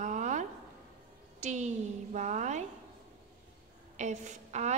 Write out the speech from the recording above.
R T Y F I.